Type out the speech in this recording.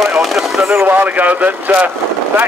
Or just a little while ago, that that